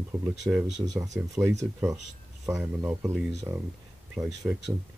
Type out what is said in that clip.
Public services at inflated cost via monopolies and price fixing.